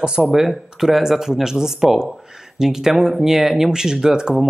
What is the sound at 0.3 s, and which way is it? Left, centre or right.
Speech, centre.